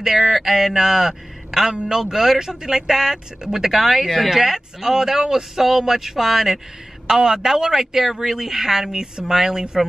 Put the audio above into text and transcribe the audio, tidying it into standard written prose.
There and I'm No Good or something like that with the guys, the Jets. Oh, that one was so much fun. And oh, that one right there really had me smiling from